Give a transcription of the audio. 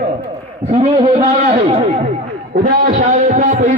सुरू होणार आहे. उद्या शाळेचा पहिला.